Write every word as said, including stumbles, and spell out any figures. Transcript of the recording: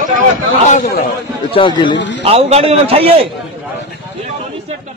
आओ गाड़ी में बैठाइए।